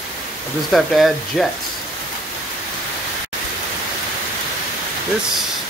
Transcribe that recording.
I'll just have to add jets. This